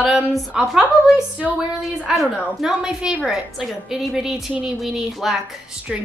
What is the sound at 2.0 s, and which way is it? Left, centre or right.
A woman's voice, centre.